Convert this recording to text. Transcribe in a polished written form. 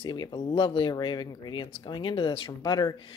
See, we have a lovely array of ingredients going into this, from butter